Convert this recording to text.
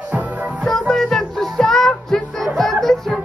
Tell me that you shout,